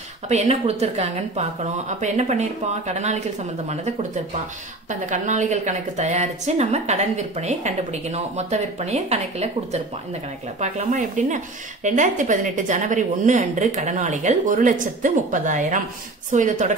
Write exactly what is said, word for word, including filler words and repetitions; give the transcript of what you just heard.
அப்ப என்ன கொடுத்துருக்காங்கன்னு பார்க்கணும். அப்ப என்ன பண்ணியிருப்பான், கடனாளிகள் சம்பந்தமானதை கொடுத்துருப்பான். அப்ப அந்த கடனாளிகள் கணக்கு தயாரிச்சு நம்ம கடன் விற்பனையை கண்டுபிடிக்கணும். மொத்த விற்பனையை கணக்குல கொடுத்துருப்பான். இந்த கணக்குல பார்க்கலாமா எப்படின்னு? ரெண்டாயிரத்தி பதினெட்டு ஜனவரி ஒன்னு அன்று கடனாளிகள் ஒரு லட்சத்து முப்பதாயிரம். சோ இதை தொடக்க